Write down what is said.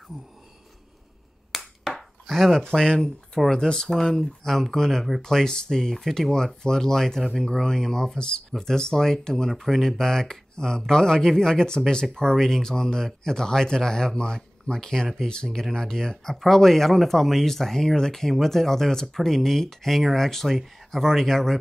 I have a plan for this one. I'm going to replace the 50-watt floodlight that I've been growing in my office with this light. I'm going to prune it back. But I'll get some basic par readings on at the height that I have my canopy so you can get an idea. I don't know if I'm going to use the hanger that came with it, although it's a pretty neat hanger actually. I've already got rope.